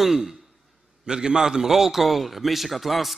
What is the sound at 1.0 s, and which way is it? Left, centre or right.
A man's voice, right.